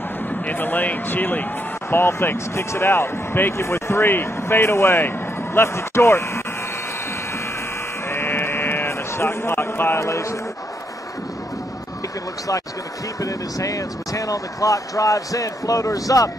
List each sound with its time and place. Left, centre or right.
0.5 s speech: left
1.9 s speech: left
3.5 s speech: left
8.1 s livestock: left
9.9 s speech: left
13.2 s speech: left